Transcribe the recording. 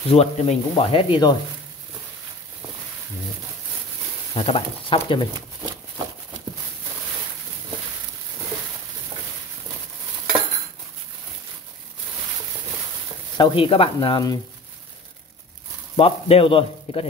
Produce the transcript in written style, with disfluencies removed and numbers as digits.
Ruột thì mình cũng bỏ hết đi rồi. Và các bạn xóc cho mình. Sau khi các bạn bóp đều rồi thì có thể.